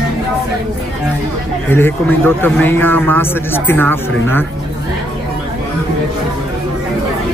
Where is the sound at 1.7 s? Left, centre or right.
Centre.